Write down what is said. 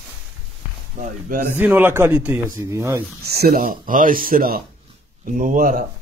الله يبارك. الزين و la qualité يا سيدي هاي. السلعة، هاي السلعة النواره.